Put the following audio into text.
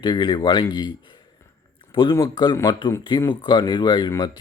வழங்கி பொதுமக்கள் மற்றும் திமுக நிர்வாகிகள் மத்தியில்.